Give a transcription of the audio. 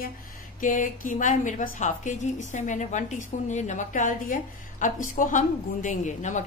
कि कीमा है मेरे पास ½ kg, इसमें मैंने 1 टीस्पून ये नमक डाल दिया है। अब इसको हम गूंदेंगे नमक।